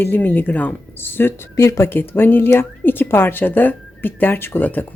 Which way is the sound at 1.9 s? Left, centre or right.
Left.